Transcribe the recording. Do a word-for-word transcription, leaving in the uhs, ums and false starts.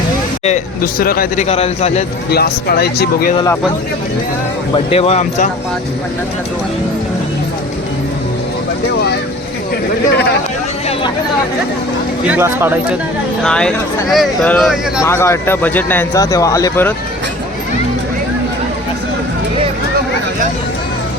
ते दुसरं काहीतरी करायला चालेल, ग्लास काढायची. बघूया चला आपण. बड्डे बॉय आमचा. तीन ग्लास काढायचे नाही तर महाग वाटतं, बजेट नाही यांचा. तेव्हा आले परत.